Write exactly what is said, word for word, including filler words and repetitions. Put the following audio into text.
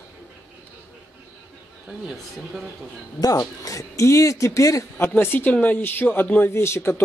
Да нет, с температурой. Да. И теперь относительно еще одной вещи, которую